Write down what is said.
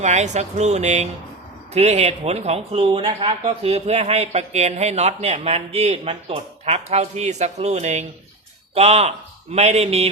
ไว้สักครู่หนึ่งคือเหตุผลของครูนะครับ ก็คือเพื่อให้ประเก็นให้น็อตเนี่ยมันยืดมันกดทับเข้าที่สักครู่หนึ่ง ก็ไม่ได้มี